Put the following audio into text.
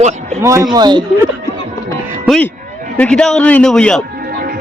মই, মই। ওই, তুই কিতা কররে ইনো বইয়া?